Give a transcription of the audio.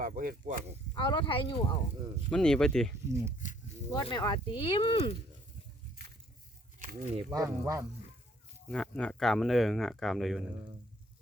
บ่เฮ็ดกว้าง เอารถไถอยู่เอา มันหนีไปติ รถไม่ออติม นี่ ว่างว่าง งะกามมันเอองะกามเลยอยู่นั่น